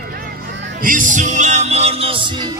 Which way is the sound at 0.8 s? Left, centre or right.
Right.